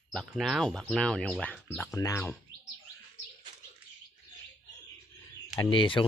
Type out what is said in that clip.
บักนาว บักนาวหยังวะ บักนาว อันนี้สง